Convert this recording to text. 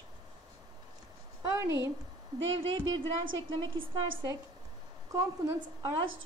Örneğin devreye bir direnç eklemek istersek Component araç.